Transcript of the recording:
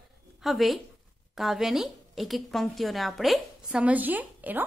હવે કાવ્યની એક એક પંક્તિઓને આપણે સમજીએ, એનો.